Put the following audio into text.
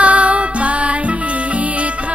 ไป